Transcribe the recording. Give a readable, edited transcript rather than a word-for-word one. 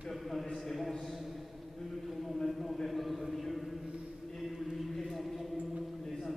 Cœur plein d'espérance, nous nous tournons maintenant vers notre Dieu et nous lui présentons les